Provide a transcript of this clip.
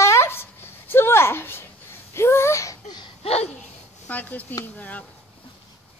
Left, to left, to left. Okay. Michael's peeing up.